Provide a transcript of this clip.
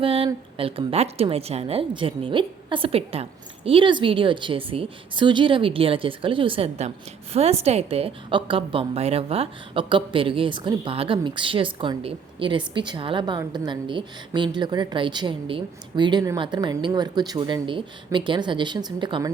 Welcome back to my channel Journey with Asapitta. ఈరోజు video వచ్చేసి సూజీ రవ్వ ఇడ్లీ ఎలా చేసుకోవాలో చూసేద్దాం. ఫస్ట్ అయితే ఒక కప్ బొంబాయి రవ్వ, ఒక కప్ పెరుగు వేసుకొని బాగా మిక్స్ చేసుకోండి. ఈ రెసిపీ చాలా బాగుంటుందండి, మీ ఇంట్లో కూడా ట్రై చేయండి. వీడియోని మాత్రం ఎండింగ్ వరకు చూడండి. మీకు ఏమైనా సజెషన్స్ ఉంటే కామెంట్.